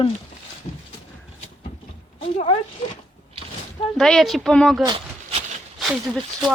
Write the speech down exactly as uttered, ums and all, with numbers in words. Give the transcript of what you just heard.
Daj, ja ci pomogę. Jesteś zbyt słaby.